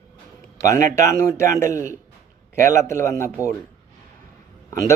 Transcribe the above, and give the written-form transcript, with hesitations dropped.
18-ാം നൂറ്റാണ്ടിൽ കേരളത്തിൽ വന്നപ്പോൾ.